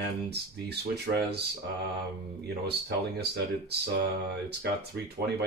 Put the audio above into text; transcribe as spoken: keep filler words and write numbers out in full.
And the Switchres, um, you know, is telling us that it's uh, it's got three twenty by